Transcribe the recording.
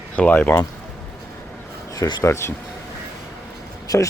Kıl hayvan. Çocuklar için. Çocuk.